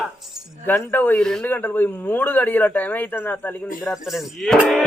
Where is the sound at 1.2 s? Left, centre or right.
Centre.